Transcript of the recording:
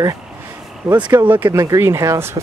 Let's go look in the greenhouse.